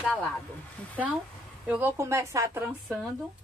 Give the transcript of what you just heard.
Lado. Então, eu vou começar trançando.